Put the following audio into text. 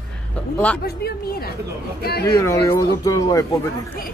Je baš bio miran. Miran, ali ovo zato je ovaj pobednik.